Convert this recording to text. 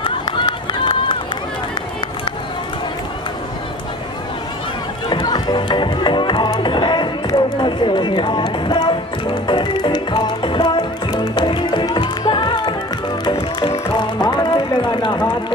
ऊपर से हो गया। हाथ नहीं लगाना, हाथ।